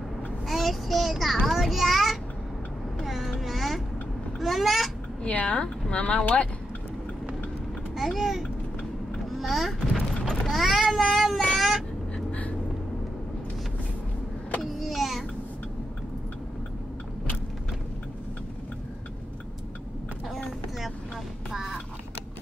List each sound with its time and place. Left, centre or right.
0.5 s child singing: centre
3.0 s a sound: centre
5.3 s speech: left
7.9 s a child's voice: centre
10.1 s a sound: centre
10.5 s a child's voice: centre
11.5 s vehicle: centre
12.3 s vehicle: left
14.6 s power windows: centre